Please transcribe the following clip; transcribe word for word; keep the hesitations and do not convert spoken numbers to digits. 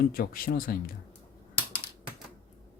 오른쪽 신호선입니다.